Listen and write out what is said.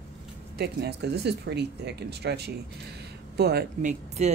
thickness, because this is pretty thick and stretchy, but make